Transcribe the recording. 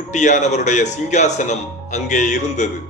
ஆட்டுக்குட்டியானவருடைய சிங்காசனம் அங்கே இருந்தது.